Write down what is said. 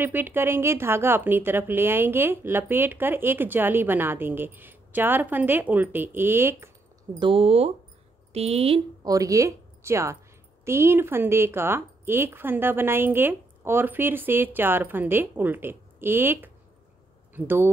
Repeat करेंगे, धागा अपनी तरफ ले आएंगे, लपेट कर एक जाली बना देंगे। 4 फंदे उल्टे, 1 2 3 और ये 4। 3 फंदे का एक फंदा बनाएंगे और फिर से 4 फंदे उल्टे, 1 2।